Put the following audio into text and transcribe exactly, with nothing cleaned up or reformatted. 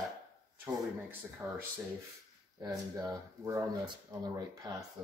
Totally makes the car safe, and uh, we're on the on the right path.